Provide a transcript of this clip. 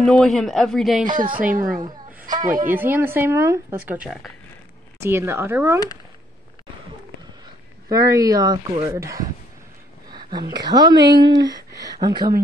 Annoy him every day into the same room. Wait, is he in the same room? Let's go check. Is he in the other room? Very awkward. I'm coming. I'm coming.